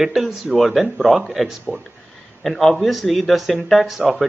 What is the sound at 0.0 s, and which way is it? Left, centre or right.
Speech, centre.